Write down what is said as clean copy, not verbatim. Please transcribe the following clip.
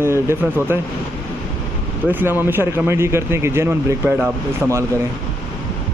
Difference होता है। तो इसलिए हम हमेशा रिकमेंड ये करते हैं कि genuine brake pad आप इस्तेमाल करें।